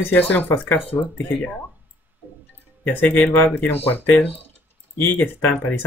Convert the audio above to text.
Decidí hacer un fast castle, dije ya. Ya sé que él tiene un cuartel y que se está empalizando.